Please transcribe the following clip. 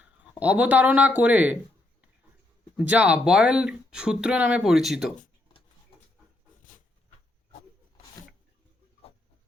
অবতারণা করে, যা বয়েল সূত্র নামে পরিচিত।